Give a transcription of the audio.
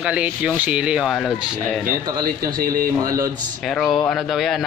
Kaliit yung sili mga lods. Ayan, Ganito kalit yung sili mga lods. Pero ano daw yan,